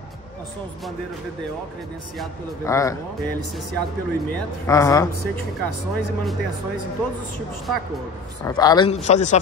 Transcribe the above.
Nós somos bandeira VDO, credenciado pela VDO, licenciado pelo Inmetro, fazemos certificações e manutenções em todos os tipos de tacógrafos. Além de fazer só